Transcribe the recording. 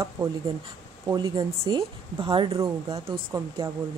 Polygon, polygon से बाहर draw होगा तो उसको हम क्या बोल।